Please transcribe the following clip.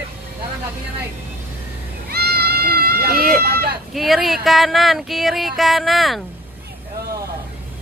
Sekarang kakinya naik. Kiri kanan, kiri kanan. Yo.